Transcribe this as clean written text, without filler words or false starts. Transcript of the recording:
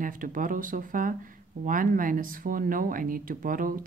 Have to borrow so far. 1 minus 4, no, I need to borrow.